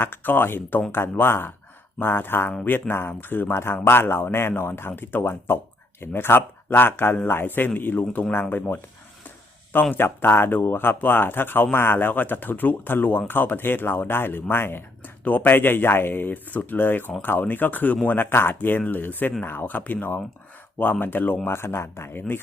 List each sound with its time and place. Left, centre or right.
0.0 s speech: left
9.9 s speech: left
15.0 s speech: left
21.4 s speech: left